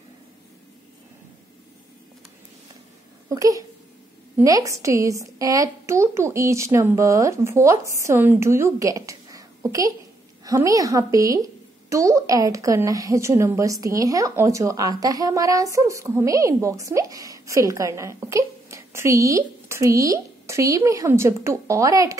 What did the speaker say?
Okay, next is add 2 to each number, what sum do you get? Okay, हमें यहाँ पे 2 add करना है जो नंबर्स दिए हैं और जो आता है हमारा आंसर उसको हमें इन बॉक्स में फिल करना है। ओके, 3 3 3 में हम जब 2 और ऐड